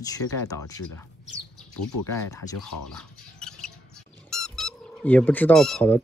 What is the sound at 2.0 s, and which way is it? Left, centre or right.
Speech, centre.